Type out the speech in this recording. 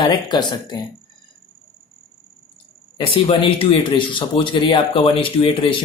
Direct कर सकते हैं। ऐसे ही 1:8 रेशियो, सपोज करिए आपका 1:8 रेशियो।